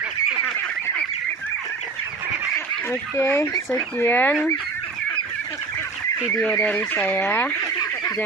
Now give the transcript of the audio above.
Oke, sekian video dari saya.